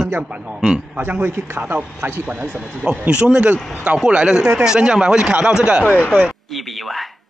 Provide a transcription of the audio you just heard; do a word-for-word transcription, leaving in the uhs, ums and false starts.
升降板哦，嗯，好像会去卡到排气管还是什么之类的。哦，你说那个倒过来的升降板会去卡到这个？对对。一比一外。